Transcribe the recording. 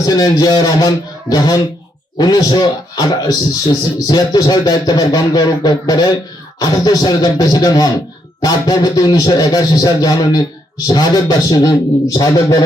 President Ziaur Rahman যখন 1976 সালে দায়িত্বভার গ্রহণ করার পরে 78 সালে যখন প্রেসিডেন্ট হন, তার পরবর্তী 1981 সাল যখন উনি শাহাদত বরণ।